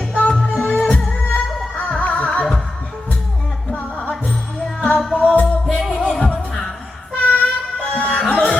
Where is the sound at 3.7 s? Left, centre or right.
Left.